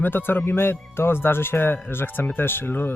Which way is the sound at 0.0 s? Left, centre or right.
Left.